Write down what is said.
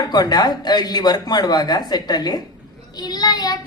ಮಾಡ್ಕೊಂಡ ಇಲ್ಲಿ ವರ್ಕ್ ಮಾಡುವಾಗ ಸೆಟ್ ಅಲ್ಲಿ? ಇಲ್ಲ.